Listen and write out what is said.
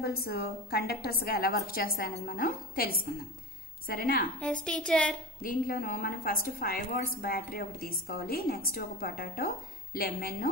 Symbols conductors గా ఎలా work చేస్తాయనేది మనం తెలుసుకుందాం, సరేనా? Yes teacher. దీంట్లోనూ మనం first 5 volts battery ఒకటి తీసుకోవాలి. నెక్స్ట్ ఒక పొటాటో, లెమన్.